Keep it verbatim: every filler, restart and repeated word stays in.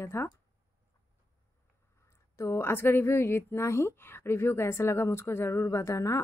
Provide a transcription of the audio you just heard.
था। तो आज का रिव्यू इतना ही। रिव्यू कैसा लगा मुझको ज़रूर बताना।